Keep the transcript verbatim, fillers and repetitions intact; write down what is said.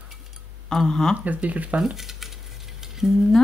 Aha. Jetzt bin ich gespannt. Na?